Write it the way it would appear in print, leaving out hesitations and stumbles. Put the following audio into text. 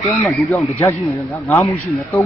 တယောက်မှလူတယောက်တစ်ကျပ်ရှိမယ်ဗျာ၊ ငါးမူးရှိမယ်၊ သုံး။